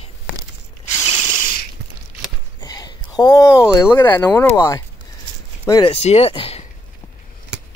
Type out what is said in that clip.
Holy, look at that. No wonder why. Look at it. See it?